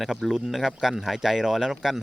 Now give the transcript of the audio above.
นะครับลุ้นนะครับกั้นหายใจรอแล้วกั้น